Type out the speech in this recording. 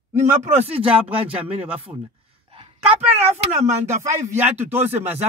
Ni ma procedure abwanji amene bafuna? Kapena afuna manda 5 yatu tonse.